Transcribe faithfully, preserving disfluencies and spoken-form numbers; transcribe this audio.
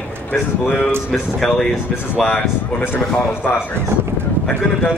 Missus Blue's, Missus Kelly's, Missus Lax, or Mister McConnell's classrooms. I couldn't have done